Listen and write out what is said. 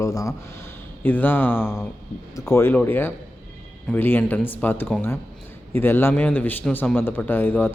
தான். இதுதான் கோயிலோடைய வெளி என்ட்ரன்ஸ், பார்த்துக்கோங்க. இது எல்லாமே வந்து விஷ்ணு சம்மந்தப்பட்ட இதுவாக.